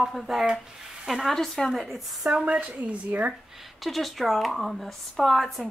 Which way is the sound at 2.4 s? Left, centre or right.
Right.